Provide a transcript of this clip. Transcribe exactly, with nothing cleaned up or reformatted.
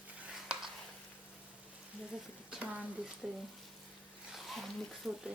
बघा किती छान दिसतंय, छान मिक्स होतंय.